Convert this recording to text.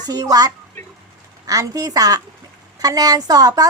ชี้วัด อันที่สามคะแนนสอบก็